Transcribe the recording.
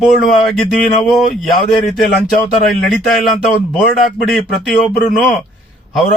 ಸಂಪೂರ್ಣವಾಗಿದ್ದೀವಿ ನಾವು, ಯಾವುದೇ ರೀತಿಯ ಲಂಚಾವತಾರ ಇಲ್ಲಿ ನಡೀತಾ ಇಲ್ಲ ಅಂತ ಒಂದು ಬೋರ್ಡ್ ಹಾಕ್ಬಿಡಿ ಪ್ರತಿಯೊಬ್ರು. ಅವರ.